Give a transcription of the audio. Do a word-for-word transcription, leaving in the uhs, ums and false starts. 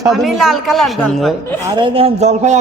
আমি লাল কালার জলপাই। আর এই দেখেন জলপাই।